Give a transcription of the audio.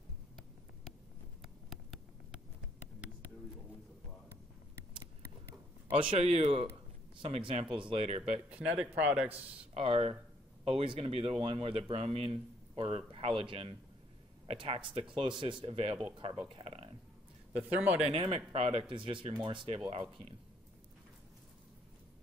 And this theory always applies? I'll show you some examples later, but kinetic products are always going to be the one where the bromine or halogen attacks the closest available carbocation. The thermodynamic product is just your more stable alkene.